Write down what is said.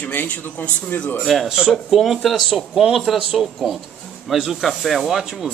Do consumidor. É, sou contra, sou contra, sou contra. Mas o café é ótimo.